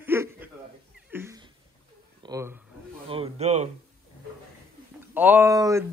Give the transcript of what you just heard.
Oh no. Oh.